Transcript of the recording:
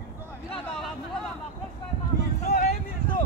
Мирзо, эй Мирзо.